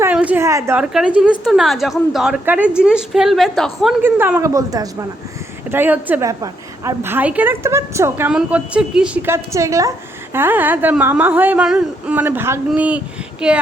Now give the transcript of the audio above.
আমি বলছি হ্যাঁ দরকারি জিনিস তো না, যখন দরকারি জিনিস ফেলবে তখন কিন্তু আমাকে বলতে আসবে না, এটাই হচ্ছে ব্যাপার। আর ভাইকে দেখতে পাচ্ছ কেমন করছে, কি শেখাচ্ছে এগুলা। হ্যাঁ, তার মামা হয়ে মানুষ মানে ভাগ্নিকে।